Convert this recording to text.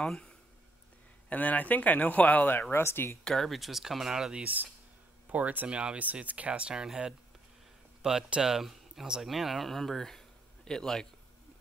And then I think I know why all that rusty garbage was coming out of these ports. I mean, obviously it's a cast iron head. But I was like, man, I don't remember it like